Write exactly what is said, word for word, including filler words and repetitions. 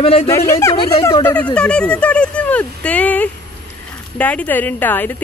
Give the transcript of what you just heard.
മെല്ലെ തൊടരുത്, തൊടരുത് മുത്തേ. ഡാഡി തരും ട്ടാ ഇത്.